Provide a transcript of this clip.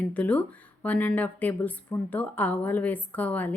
మెంతులు, 1.5 టేబుల్ స్పూన్తో ఆవాలు వేసుకోవాలి.